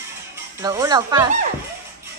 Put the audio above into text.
Los ub los paj.